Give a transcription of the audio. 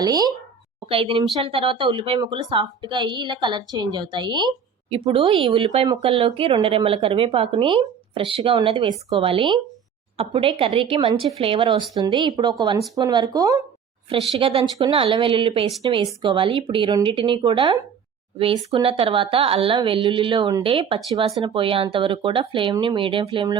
ఒక 5 నిమిషాల తర్వాత ఉల్లిపాయ ముక్కలు సాఫ్ట్గా అయ్యి ఇలా కలర్ చేంజ్ అవుతాయి. ఇప్పుడు ఈ ఉల్లిపాయ ముక్కల్లోకి 2 రెమ్మల కరివేపాకుని ఫ్రెష్గా ఉన్నది వేసుకోవాలి. అప్పుడే కర్రీకి మంచి ఫ్లేవర్ వస్తుంది. ఇప్పుడు ఒక 1 స్పూన్ వరకు ఫ్రెష్గా దంచుకున్న అల్లం వెల్లుల్లి పేస్ట్ని వేసుకోవాలి. ఇప్పుడు ఈ రెండింటిని కూడా వేసుకున్న తర్వాత అల్లం వెల్లుల్లిలో ఉండే పచ్చివాసన పోయేంత వరకు కూడా ఫ్లేమ్ని మీడియం ఫ్లేమ్లో.